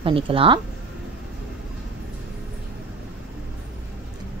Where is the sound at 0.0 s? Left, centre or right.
Right.